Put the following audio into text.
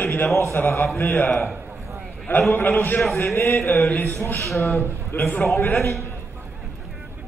Évidemment, ça va rappeler à nos chers aînés les souches de Florent Bellamy.